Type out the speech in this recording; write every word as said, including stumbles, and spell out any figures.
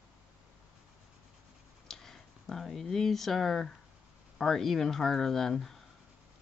Now these are, are even harder than